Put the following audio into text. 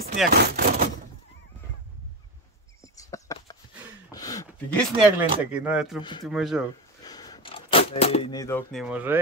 Snieglentė. Pigi snieglentė kainuoja truputį mažiau. Tai nei daug, nei mažai.